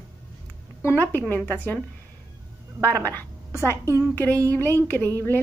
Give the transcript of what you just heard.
Una pigmentación bárbara. O sea, increíble, increíble.